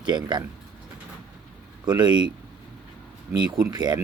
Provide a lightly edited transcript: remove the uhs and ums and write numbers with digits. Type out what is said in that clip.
แจงกัน ก็เลย มีขุนแผน